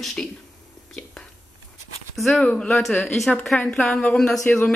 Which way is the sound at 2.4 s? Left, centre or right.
Centre.